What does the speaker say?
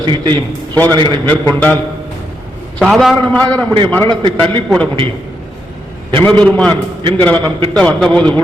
சிகிச்சையும் சோதனைகளை மேற்கொண்டால் சாதாரணமாக நம்முடைய மரணத்தை தள்ளி போட முடியும். யமபெருமான் என்கிறவர் நம் கிட்ட வந்தபோது.